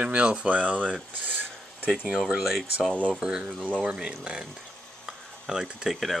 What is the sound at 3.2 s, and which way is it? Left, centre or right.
Speech, centre.